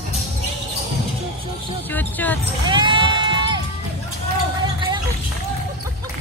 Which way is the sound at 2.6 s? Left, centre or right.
Centre.